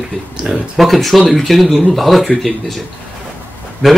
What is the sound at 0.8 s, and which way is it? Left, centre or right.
Speech, centre.